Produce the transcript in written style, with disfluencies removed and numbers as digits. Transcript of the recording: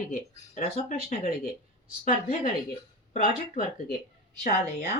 ರಸಪ್ರಶ್ನೆಗಳಿಗೆ, ಸ್ಪರ್ಧೆಗಳಿಗೆ, project ವರ್ಕ್ಗೆ ಶಾಲೆಯ.